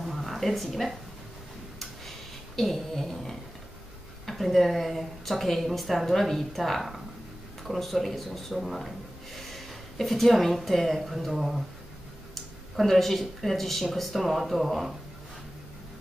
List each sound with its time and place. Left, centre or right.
0.0 s a sound: centre
4.3 s a woman's voice: centre
12.7 s a woman's voice: centre